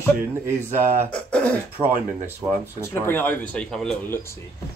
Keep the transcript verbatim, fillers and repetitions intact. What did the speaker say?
Is uh, is priming this one. So I'm just going to bring that over so you can have a little look-see.